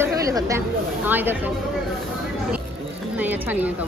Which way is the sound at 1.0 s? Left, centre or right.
Centre.